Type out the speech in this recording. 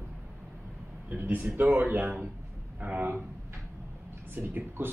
Jadi di situ yang sedikit khusus.